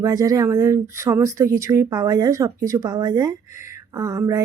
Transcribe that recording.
বাজারে আমাদের সমস্ত কিছুই পাওয়া যায়, সব কিছু পাওয়া যায়। আমরা।